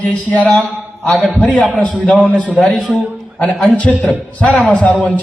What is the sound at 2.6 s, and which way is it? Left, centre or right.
A man's voice, centre.